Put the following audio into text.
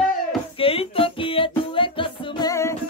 कई तो किए तू कसमें।